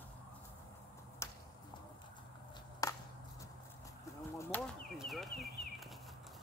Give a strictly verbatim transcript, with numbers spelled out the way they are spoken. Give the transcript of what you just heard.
And one more, change the direction.